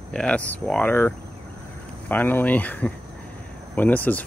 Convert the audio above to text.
Yes, water. Finally. When this is